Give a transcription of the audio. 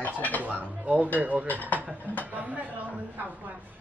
Ok, ok.